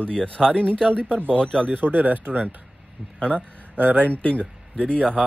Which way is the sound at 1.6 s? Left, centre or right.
Right.